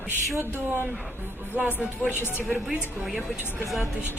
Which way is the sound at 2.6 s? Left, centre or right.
Centre.